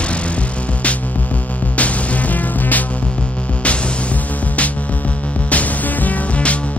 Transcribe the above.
(no speech)